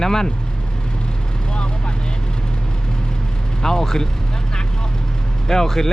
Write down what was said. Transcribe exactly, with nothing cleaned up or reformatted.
น้ำมัน เอาขึ้น เอาขึ้น.